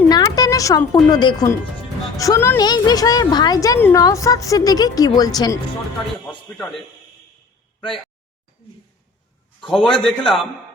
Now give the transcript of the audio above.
না টেনে সম্পূর্ণ দেখুন। শুনুন এই বিষয়ে ভাইজান নওশাদ সিদ্দিকী কি বলছেন। সরকারি হসপিটালে প্রায় খবরে দেখলাম।